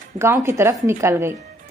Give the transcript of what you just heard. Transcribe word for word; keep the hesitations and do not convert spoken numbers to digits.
गांव की तरफ निकल गई।